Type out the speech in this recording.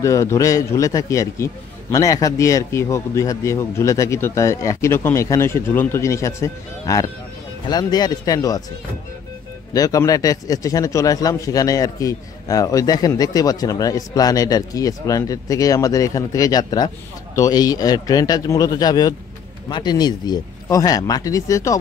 ধরে ঝুলে থাকি আর কি, মানে এক হাত দিয়ে আর কি হোক, দুই হাত দিয়ে হোক ঝুলে থাকি। তো তা একই রকম এখানে সে ঝুলন্ত জিনিস আছে, আর হেলান দেওয়ার স্ট্যান্ডও আছে। যাই হোক, আমরা একটা স্টেশনে চলে আসলাম। সেখানে আর কি ওই দেখেন, দেখতেই পাচ্ছেন আপনারা এসপ্লানেড আর কি, এসপ্লানেড থেকে আমাদের এখান থেকে যাত্রা। তো এই ট্রেনটা মূলত যাবে মাটির নিচ দিয়ে। ও হ্যাঁ, মাটির নিচ দিয়ে তো।